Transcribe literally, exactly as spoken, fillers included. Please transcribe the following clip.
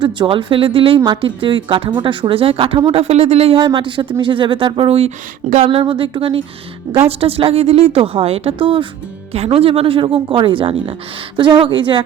জল ফেলে দিলেই মাটিতে ওই কাঠামোটা সরে যায়, কাঠামোটা ফেলে দিলেই হয়, মাটির সাথে মিশে যাবে। তারপর ওই গামলার মধ্যে একটুখানি গাছ টাছ লাগিয়ে দিলেই তো হয়। এটা তো কেন যে মানুষ এরকম করে জানি না। তো যাই হোক, এই যে।